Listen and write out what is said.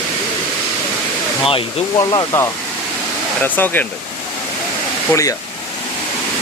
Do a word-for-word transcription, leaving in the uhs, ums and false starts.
ആ, ഇത് കൊള്ളാം കേട്ടോ, രസമൊക്കെ ഉണ്ട്, പൊളിയാ.